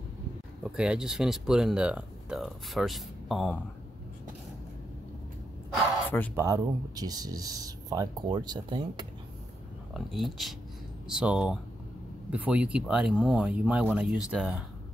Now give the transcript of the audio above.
Okay, I just finished putting the first bottle, which is 5 quarts, I think, on each. So before you keep adding more, you might want to use the